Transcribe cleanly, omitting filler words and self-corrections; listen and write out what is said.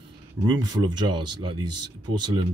Room full of jars, like these porcelain.